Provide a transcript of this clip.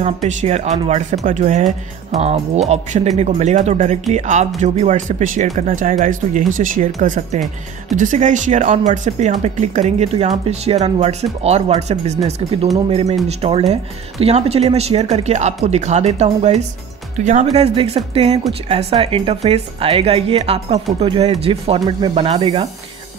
यहाँ पे share on WhatsApp का जो है वो ऑप्शन देखने को मिलेगा। तो डायरेक्टली आप जो भी व्हाट्सएप पे शेयर करना चाहें गाइस तो यहीं से शेयर कर सकते हैं। तो जैसे guys share on WhatsApp पे यहाँ पे क्लिक करेंगे तो यहाँ पे शेयर ऑन व्हाट्सएप और व्हाट्सएप बिजनेस, क्योंकि दोनों मेरे में इंस्टॉल्ड है। तो यहाँ पे चलिए मैं शेयर करके आपको दिखा देता हूँ गाइस। तो यहाँ पे गाइस देख सकते हैं कुछ ऐसा इंटरफेस आएगा, ये आपका फ़ोटो जो है जिप फॉर्मेट में बना देगा।